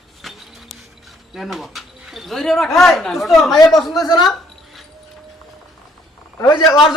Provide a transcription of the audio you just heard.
কেন? এই দোস্ত, মাইয়া পছন্দ হয়েছে না? ওই যে ওর।